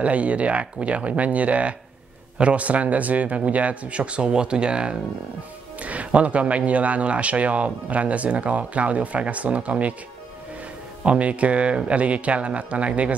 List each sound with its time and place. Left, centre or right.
0.0 s speech: right
5.9 s speech: right
11.1 s speech: right